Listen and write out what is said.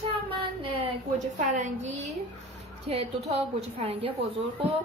من گوجه فرنگی که دوتا گوجه فرنگی بزرگ رو.